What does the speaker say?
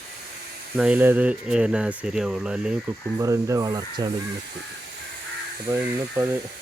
എന്നാലത് പിന്നെ ശരിയാവുള്ളൂ. അല്ലെങ്കിൽ കുക്കുംബറിന്റെ വളർച്ച നിൽക്കും. അപ്പോൾ ഇന്നിപ്പോൾ അത്.